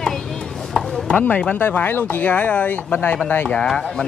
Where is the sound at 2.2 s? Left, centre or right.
Left.